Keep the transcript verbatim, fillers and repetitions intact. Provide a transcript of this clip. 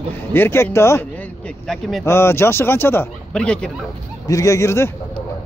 Эркек да? Эркек, документ. А, жашы канчада? Бирге кирди. Бирге кирди.